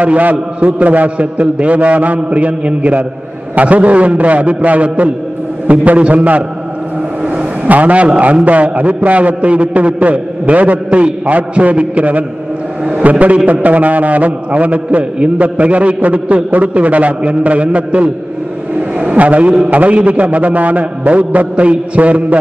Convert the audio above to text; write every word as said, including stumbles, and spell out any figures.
ஆச்சாரியால் சூத்திரபாஷ்யத்தில் தேவானாம் பிரியன் என்கிறார். அசது என்ற அபிப்பிராயத்தில் இப்படி சொன்னார். ஆனால் அந்த அபிப்பிராயத்தை விட்டுவிட்டு வேதத்தை ஆட்சேபிக்கிறவன் எப்படிப்பட்டவனானாலும் அவனுக்கு இந்த பெயரை கொடுத்து கொடுத்து விடலாம் என்ற எண்ணத்தில் அவை அவைதிக மதமான பௌத்தத்தை சேர்ந்த.